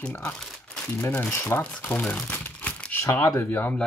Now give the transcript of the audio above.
8. Die Männer in Schwarz kommen. Schade, wir haben